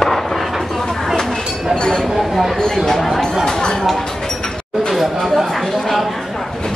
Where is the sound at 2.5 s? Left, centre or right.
Centre.